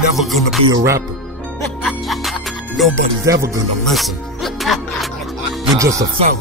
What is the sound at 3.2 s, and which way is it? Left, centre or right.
Music, right.